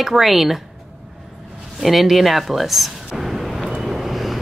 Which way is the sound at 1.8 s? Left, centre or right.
Centre.